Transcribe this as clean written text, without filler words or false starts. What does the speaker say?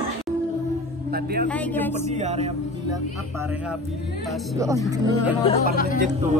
Tadi aku jemput dia rehabilitasi yang depan masjid tuh.